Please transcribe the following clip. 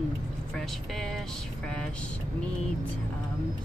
Fresh fish, fresh meat.